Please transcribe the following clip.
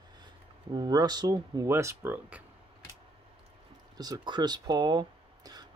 Russell Westbrook. This is a Chris Paul.